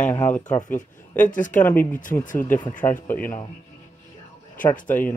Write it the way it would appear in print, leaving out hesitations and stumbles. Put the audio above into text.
And how the car feels. It's just gonna be between two different tracks, but you know, tracks that you